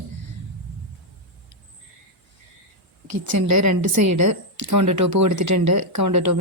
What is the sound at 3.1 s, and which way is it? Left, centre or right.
A woman's voice, right.